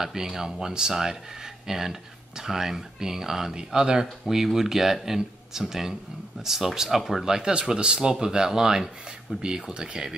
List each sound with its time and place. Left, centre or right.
0.0 s speech: centre
7.2 s speech: centre